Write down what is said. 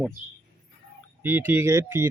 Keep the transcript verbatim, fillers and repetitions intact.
หมด พี ที กับ เอส พี.